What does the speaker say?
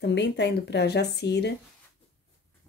Também tá indo pra Jacira.